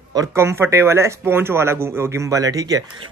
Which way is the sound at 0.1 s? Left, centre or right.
Centre.